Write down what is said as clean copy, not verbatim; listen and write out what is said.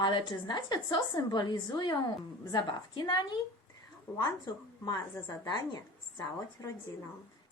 Ale czy znacie, co symbolizują zabawki na niej? Łańcuch ma za zadanie scalać rodzinę.